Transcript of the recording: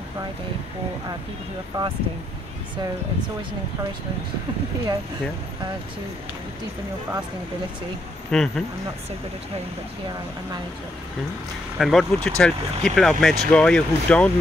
Friday for people who are fasting. So it's always an encouragement here to deepen your fasting ability. I'm not so good at home, but here I manage it. And what would you tell people of Medjugorje who don't